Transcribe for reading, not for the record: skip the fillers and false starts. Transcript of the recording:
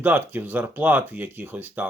Видатків, зарплат якихось там.